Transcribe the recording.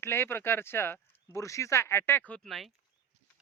कुठल्याही प्रकारच्या बुरशीचा अटॅक होत नाही.